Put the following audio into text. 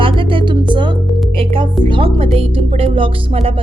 स्वागत आहे तुमचं एका व्लॉगमध्ये. इथून पुढे व्लॉग्स मला.